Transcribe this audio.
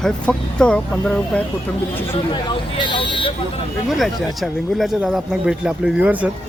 हे फक्त 15 रुपये कोथिंबीरची जुडी आहे. वेंगुर्ल्याचे. अच्छा, वेंगुर्ल्याचे दादा आपणाक भेटले, आपले व्ह्युअर्स आहेत.